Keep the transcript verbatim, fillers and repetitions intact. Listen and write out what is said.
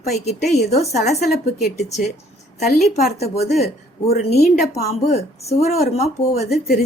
கிட்ட ஏதோ சலசலப்பு கேட்டுச்சு. தள்ளி பார்த்தபோது ஒரு நீண்ட பாம்பு சுவரோரமா போவது தெரிஞ்சு.